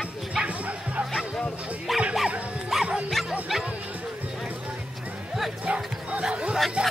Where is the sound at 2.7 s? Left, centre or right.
Centre.